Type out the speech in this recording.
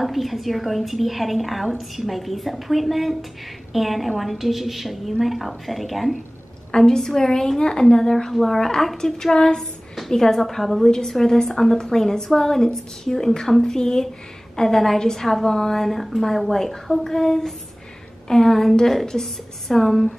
Because we are going to be heading out to my visa appointment, and I wanted to just show you my outfit again. I'm just wearing another Halara active dress because I'll probably just wear this on the plane as well, and it's cute and comfy. And then I just have on my white Hokas and just some